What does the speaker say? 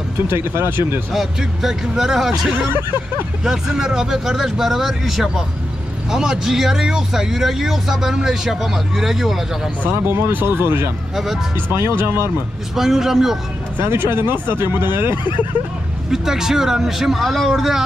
Tüm teklifleri açığım diyorsun. Ha, tüm tekliflere açığım. Gelsinler abi kardeş, beraber iş yapak. Ama ciğeri yoksa, yüreği yoksa benimle iş yapamaz. Yüreği olacak ama. Sana bomba bir soru soracağım. Evet. İspanyolcan var mı? İspanyolcam yok. Sen 3 aydır nasıl satıyorsun bu döneri? Bir tek şey öğrenmişim. Ala orada.